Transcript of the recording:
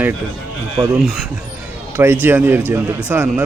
ആയിട്ട്. അപ്പോൾ അതൊന്ന് ട്രൈ ചെയ്യാമെന്ന് വിചാരിച്ചു. എന്തൊക്കെ സാധനം.